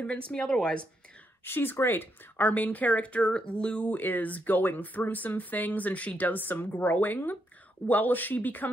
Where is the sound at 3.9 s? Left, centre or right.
Left.